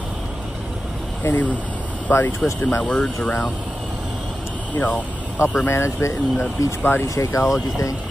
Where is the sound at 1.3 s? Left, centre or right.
Left.